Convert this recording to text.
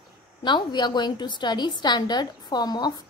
Now we are going to study standard form of